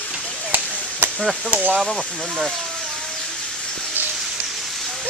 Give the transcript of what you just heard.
There's a lot of them in there.